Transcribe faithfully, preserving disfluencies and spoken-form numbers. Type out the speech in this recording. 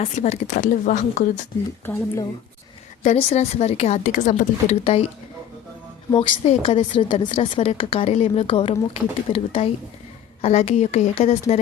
రాశి వారికి త్వరలో వివాహం కుదురుతుంది. కాలంలో ధనుసు రాశి వారికి ఆర్థిక సంపదలు పెరుగుతాయి. మోక్షద ఏకాదశి రోజు ధనుసు రాశి వారి యొక్క కార్యాలయంలో గౌరవము, కీర్తి పెరుగుతాయి. అలాగే ఈ యొక్క ఏకాదశి.